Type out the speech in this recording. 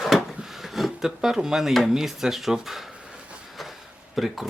Тепер у мене є місце, щоб прикрутити.